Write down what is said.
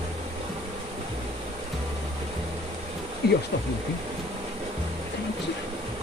Iya, astagfirullahaladzim. Ikan apa sih?